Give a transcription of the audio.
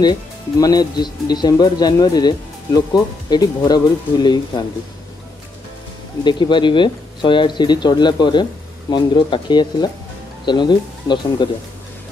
ମାନେ ଡିସେମ୍ବର ଜାନୁଆରୀରେ ଲୋକ ଏଠି ଭରାଭରି ଫୁଲ ହେଇଥାନ୍ତି। ଦେଖିପାରିବେ, 108 ସିଡ଼ି ଚଢ଼ିଲା ପରେ ମନ୍ଦିର ପାଖେଇ ଆସିଲା। ଚାଲନ୍ତୁ ଦର୍ଶନ କରିବା।